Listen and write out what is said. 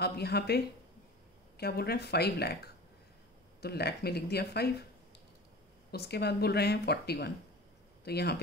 अब यहाँ पे क्या बोल रहे हैं, 5 लाख, तो लाख में लिख दिया 5। उसके बाद बोल रहे हैं 41, तो यहाँ पे।